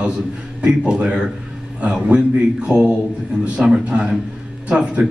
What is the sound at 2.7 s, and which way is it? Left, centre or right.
A man's voice, right.